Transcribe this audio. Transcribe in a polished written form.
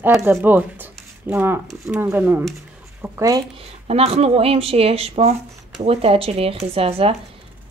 הגבות למנגנון, אוקיי? אנחנו רואים שיש פה, תראו את היד שלי איך היא זזה.